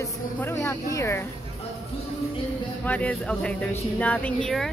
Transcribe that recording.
What do we have here? What is, okay, there's nothing here.